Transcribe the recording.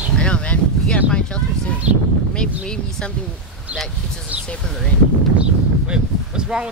I know, man. We gotta find shelter soon. Maybe something that keeps us safe from the rain. Wait, what's wrong with